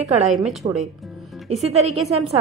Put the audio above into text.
कढ़ाई में छोड़े। इसी तरीके से हम।